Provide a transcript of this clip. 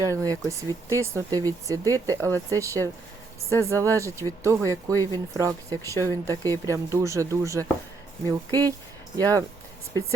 Якось відтиснути, відсідити, але це ще все залежить від того, якої він фракції. Якщо він такий прям дуже-дуже мілкий, я спеціально.